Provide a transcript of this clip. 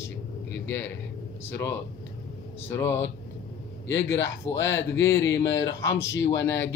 الجارح صراط صراط يجرح فؤاد غيري ما يرحمش، وأنا.